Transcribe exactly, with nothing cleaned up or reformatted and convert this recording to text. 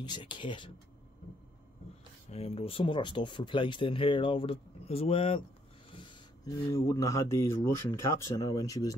Piece of kit. Um, there was some other stuff replaced in here over the, as well. Uh, wouldn't have had these Russian caps in her when she was